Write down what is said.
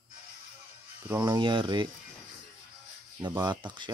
Pero ang nangyari, nabatak siya.